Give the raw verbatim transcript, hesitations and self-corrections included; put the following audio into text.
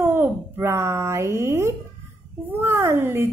Bright, one little.